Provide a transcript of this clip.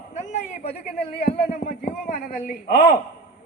ನನ್ನ ಈ ಬದುಕಿನಲ್ಲಿ ಅಲ್ಲ, ನಮ್ಮ ಜೀವಮಾನದಲ್ಲಿ.